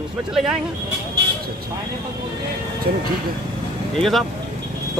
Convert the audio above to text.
उसमें चले जाएंगे। अच्छा, चलो ठीक है। ठीक है साहब।